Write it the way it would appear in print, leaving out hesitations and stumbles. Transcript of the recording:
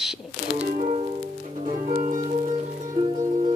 Shade.